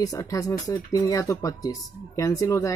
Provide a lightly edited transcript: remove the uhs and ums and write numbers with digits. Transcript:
28 में से 3 गया तो 25, कैंसिल हो जाएगा।